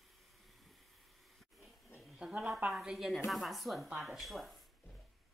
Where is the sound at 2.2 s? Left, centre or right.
Centre.